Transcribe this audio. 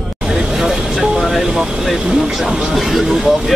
En ik had het zeg maar helemaal geleerd vanaf zeg maar.